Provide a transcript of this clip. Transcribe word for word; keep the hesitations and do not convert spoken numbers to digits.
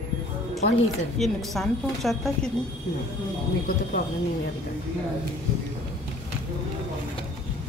और लेज़र। ये नुकसान पहुंचाता कि नहीं? नहीं, मेरे को तो प्रॉब्लम नहीं हुई अभी तक।